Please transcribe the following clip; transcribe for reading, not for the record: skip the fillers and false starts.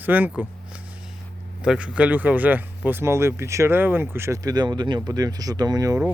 Свинку. Так що Калюха вже посмалив підчеревинку. Зараз підемо до нього, подивимося, що там у нього робить.